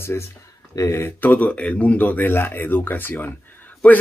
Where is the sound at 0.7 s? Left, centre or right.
Left.